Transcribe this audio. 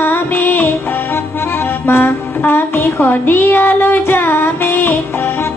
যামেই, মা আমি শদিয়ালৈ যামেই।